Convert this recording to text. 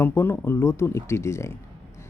সম্পূর্ণ নতুন একটি ডিজাইন।